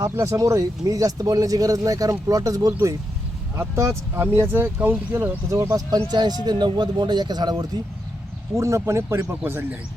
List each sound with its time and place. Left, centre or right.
0.0 s speech: right
3.5 s speech: right
5.5 s speech: right
6.1 s speech: right
8.5 s speech: right